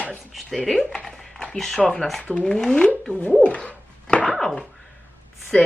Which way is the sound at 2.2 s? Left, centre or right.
Left.